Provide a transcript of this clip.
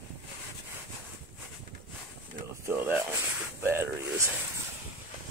Be able to feel that one. The battery is.